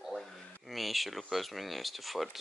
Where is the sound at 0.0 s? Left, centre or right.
Centre.